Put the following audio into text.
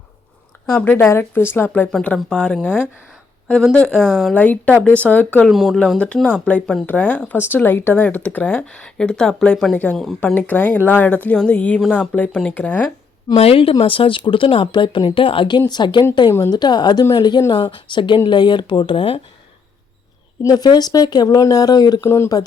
நான் அப்படியே டைரக்ட் ஃபேஸில் அப்ளை பண்ணுறேன் பாருங்கள். அது வந்து லைட்டாக அப்படியே சர்க்கிள் மூடில் வந்துட்டு நான் அப்ளை பண்ணுறேன். ஃபஸ்ட்டு லைட்டாக தான் எடுத்துக்கிறேன். எடுத்து அப்ளை பண்ணிக்கிறேன். எல்லா இடத்துலையும் வந்து ஈவனாக அப்ளை பண்ணிக்கிறேன். மைல்டு மசாஜ் கொடுத்து நான் அப்ளை பண்ணிவிட்டு again second time வந்துட்டு அது மேலேயே நான் செகண்ட் லேயர் போடுறேன். இந்த ஃபேஸ் பேக் எவ்வளோ நேரம் இருக்கணும்னு.